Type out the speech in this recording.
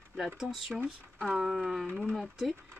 La tension à un moment T.